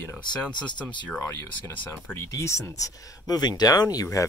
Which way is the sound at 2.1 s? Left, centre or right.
Left.